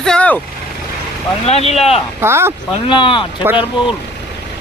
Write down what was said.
से हो? पन्ना जिला। हाँ? पन्ना, छतरपुर।